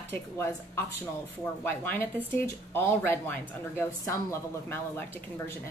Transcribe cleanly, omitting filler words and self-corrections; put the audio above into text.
Was optional for white wine at this stage. All red wines undergo some level of malolactic conversion.